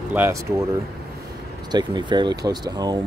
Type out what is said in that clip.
Last order. It's taking me fairly close to home.